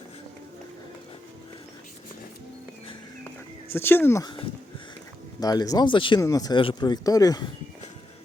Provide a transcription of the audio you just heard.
Зачинено. Далі знов зачинено, це я вже про Вікторію.